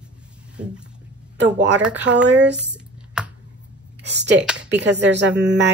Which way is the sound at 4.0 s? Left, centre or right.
Right.